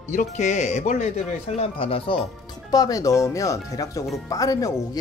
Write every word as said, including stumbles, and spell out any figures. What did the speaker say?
이렇게 애벌레들을 산란 받아서 톱밥에 넣으면 대략적으로 빠르면 오